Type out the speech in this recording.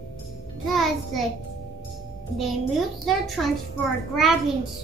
Because they move their trunks for grabbing.